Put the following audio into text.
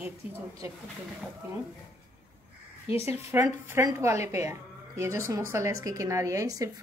एक चीज़ और चेक करके दिखाती हूँ, ये सिर्फ फ्रंट वाले पे है, ये जो समोसा लेस के किनारे है, ये सिर्फ।